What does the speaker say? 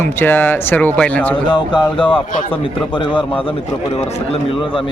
तुमच्या सर्व बैलांसोबत? काळगाव, काळगाव, आप्पाचा मित्रपरिवार, माझा मित्रपरिवार, सगळं मिळूनच आम्ही.